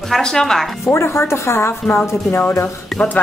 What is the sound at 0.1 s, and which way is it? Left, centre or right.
Speech, centre.